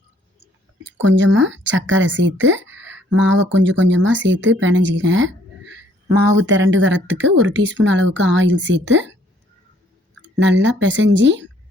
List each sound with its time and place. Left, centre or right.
0.9 s speech: right
10.2 s speech: right